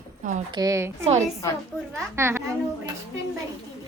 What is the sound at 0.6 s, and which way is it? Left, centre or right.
Speech, centre.